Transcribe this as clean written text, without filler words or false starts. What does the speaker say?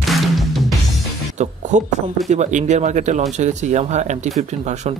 তো খুব সম্প্রতি বা ইন্ডিয়ার মার্কেটে লঞ্চ হয়ে গেছে Yamaha MT-15 version.